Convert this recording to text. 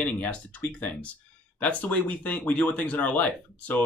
He has to tweak things. That's the way we think we deal with things in our life. So.